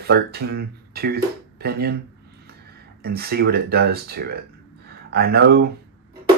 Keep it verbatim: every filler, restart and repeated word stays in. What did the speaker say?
thirteen tooth pinion and see what it does to it. I know.